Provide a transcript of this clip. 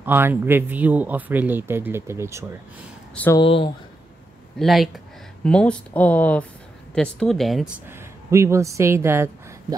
On review of related literature. So, like most of the students, we will say that